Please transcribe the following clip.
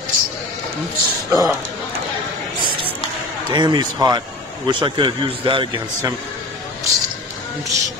Damn, he's hot. Wish I could have used that against him.